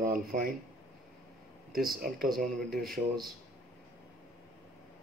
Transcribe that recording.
All fine. This ultrasound video shows.